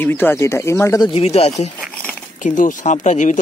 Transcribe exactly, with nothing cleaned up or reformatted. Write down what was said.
জীবিত আছে এটা, এই মালটা তো জীবিত আছে, কিন্তু সাপটা জীবিত।